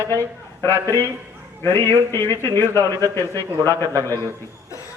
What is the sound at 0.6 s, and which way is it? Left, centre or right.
A man's voice, left.